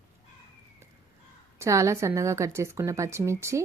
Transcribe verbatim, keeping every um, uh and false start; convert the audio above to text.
చాలా సన్నగా కట్ చేసుకున్న పచ్చిమిర్చి.